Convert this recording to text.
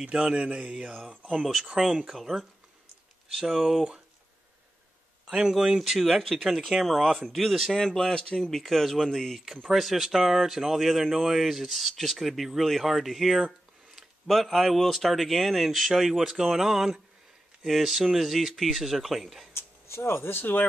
Done in a almost chrome color. So I'm going to actually turn the camera off and do the sandblasting, because when the compressor starts and all the other noise, it's just going to be really hard to hear. But I will start again and show you what's going on as soon as these pieces are cleaned. So this is what